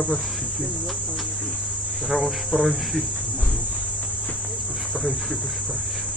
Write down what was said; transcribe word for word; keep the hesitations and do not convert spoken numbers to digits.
Here, ons prys U. Ons prys U, ons prys U.